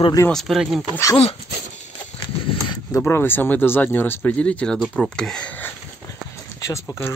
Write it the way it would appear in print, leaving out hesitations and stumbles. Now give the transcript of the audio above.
Проблема з переднім ковшом. Добралися ми до заднього розпределителя, до пробки. Зараз покажу.